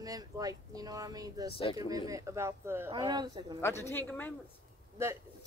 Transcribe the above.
Amendment, like, you know what I mean? The Second Amendment about the I know the Second Amendment. The Ten Commandments? That.